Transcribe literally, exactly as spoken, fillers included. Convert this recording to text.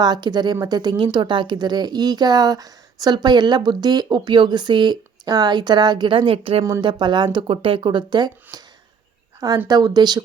ಹಾಕಿದ್ದಾರೆ ಮತ್ತು ತೆಂಗಿನ ತೋಟ ಹಾಕಿದ್ದಾರೆ. ಈಗ ಸ್ವಲ್ಪ ಎಲ್ಲ ಬುದ್ಧಿ ಉಪಯೋಗಿಸಿ ಈ ಥರ ಗಿಡ ನೆಟ್ಟರೆ ಮುಂದೆ ಫಲ ಅಂತೂ ಕೊಟ್ಟೇ ಕೊಡುತ್ತೆ ಅಂತ ಉದ್ದೇಶ.